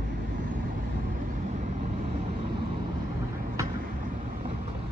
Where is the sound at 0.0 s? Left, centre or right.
Right.